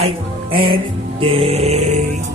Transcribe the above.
And day.